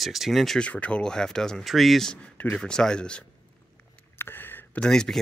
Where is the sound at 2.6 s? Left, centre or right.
Centre.